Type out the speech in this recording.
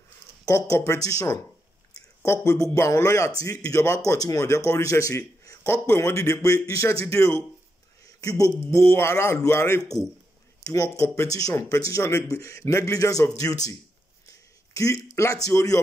Kó kọ petition, kó pe gbogbo àwọn lọ́ọ̀yà tí ìjọba kọ̀ tí wọ́n jẹ́ kó ríṣẹ́ ṣe, kó pè wọ́n dìde pé iṣẹ́ ti dé o. Kí gbogbo aráàlú ará Èkó kí wọ́n kọ petition negligence of duty, kí láti orí.